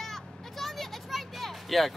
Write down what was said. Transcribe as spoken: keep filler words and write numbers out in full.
It's on the, it's right there. Yeah.